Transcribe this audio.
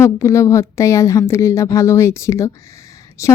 সবগুলো ভর্তাই আলহামদুলিল্লাহ ভালো হয়েছিল।